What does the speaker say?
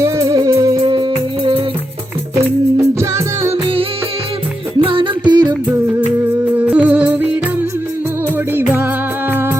என் ஜனமே மனம் திரும்பு, விடம் ஓடிவா.